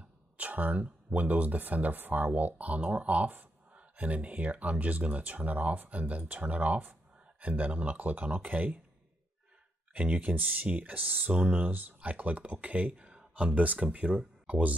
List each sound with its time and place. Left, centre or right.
0.0 s speech: right
9.9 s speech: right
12.9 s a sound: centre
13.3 s speech: right